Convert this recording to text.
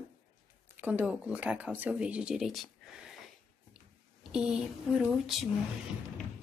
Quando eu colocar a calça eu vejo direitinho. E por último,